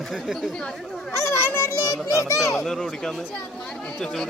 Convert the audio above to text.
നല്ല തണുത്ത ഇളനീർ കുടിക്കാന്ന് ഉച്ച ചൂട്.